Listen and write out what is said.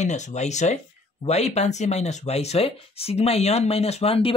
Minus Y 100, Y 500 minus Y 100, sigma N minus 1।